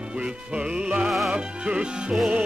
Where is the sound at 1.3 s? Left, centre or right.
Centre.